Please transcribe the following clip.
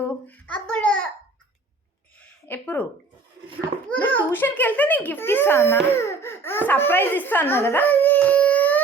అప్పుడు. ఎప్పుడు? నువ్వు ట్యూషన్కి వెళ్తే నేను గిఫ్ట్ ఇస్తా అన్నా, సర్ప్రైజ్ ఇస్తా అన్నా కదా.